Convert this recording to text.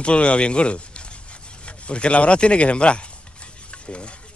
Un problema bien gordo. Porque el labrador tiene que sembrar. Sí.